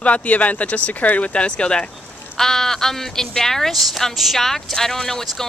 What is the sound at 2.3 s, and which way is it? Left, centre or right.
Speech, centre.